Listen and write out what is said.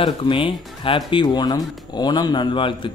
எல்லாருக்குமே ஹாப்பி ஓணம், ஓணம் நல்வாழ்த்துக்கள்.